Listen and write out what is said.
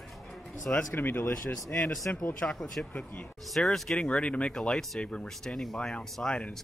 So that's going to be delicious. And a simple chocolate chip cookie. Sarah's getting ready to make a lightsaber, and we're standing by outside, and it's